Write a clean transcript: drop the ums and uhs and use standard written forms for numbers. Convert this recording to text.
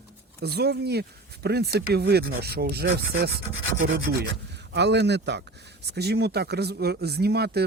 Зовні, в принципі, видно, що вже все кородує. Але не так. Скажімо так, знімати.